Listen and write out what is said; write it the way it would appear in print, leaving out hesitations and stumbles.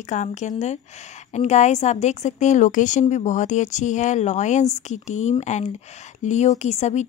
काम के अंदर। एंड गाइस आप देख सकते हैं लोकेशन भी बहुत ही अच्छी है। लॉयंस की टीम एंड लियो की सभी।